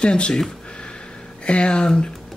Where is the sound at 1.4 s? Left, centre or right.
Left.